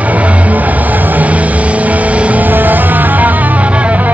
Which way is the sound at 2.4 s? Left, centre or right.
Right.